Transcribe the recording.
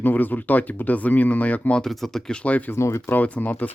В результаті буде замінена як матриця, так і шлейф, і знову відправиться на тест.